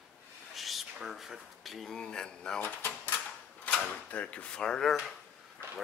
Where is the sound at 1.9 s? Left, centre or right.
Centre.